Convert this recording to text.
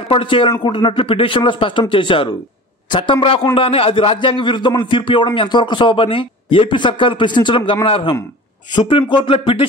ఏర్పాటు చేయాలనుకుంటున్నట్లు పిటిషన్లో స్పష్టం చేశారు. చట్టం రాకుండానే అది రాజ్యాంగ విరుద్ధమని తీర్పు ఇవ్వడం ఎంతవరకు సబబని ఏపీ సర్కారు ప్రశ్నించడం గమనార్హం. సుప్రీంకోర్టులో పిటిషన్.